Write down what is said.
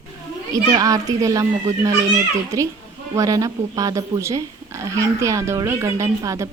ಇದು ಆರತಿದೆಲ್ಲ ಮುಗಿದ್ಮೇಲೆ ಏನಿರ್ತೈತ್ರಿ, ವರನ ಪಾದ ಪೂಜೆ. ಹೆಂಡತಿ ಆದವಳು ಗಂಡನ ಪಾದ.